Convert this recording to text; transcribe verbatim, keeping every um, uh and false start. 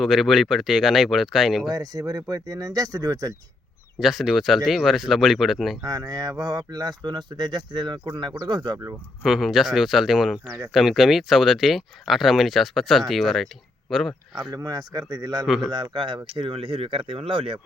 वगैरे बळी पडते का नाही पडत, काय नेमकं? व्हायरस बरी पडते ना, जास्त दिवस चालते. जास्त दिवस चालते, जास्त व्हायरसला बळी पडत नाही. हा, नाही भाव आपल्याला असतो नसतो, त्या जास्त चाललं कुठं ना कुठं गवतो आपलं भाव. हम्म, हम्म, जास्त दिवस चालते म्हणून. हा, जास्त. कमीत कमी चौदा ते अठरा महिन्याच्या आसपास चालते ही चालते. व्हरायटी, बरोबर? आपल्या मन असं करता येते, लाल म्हणलं लाल, काळा, हिरवी म्हणलं हिरवी करता म्हणून लावली आपण.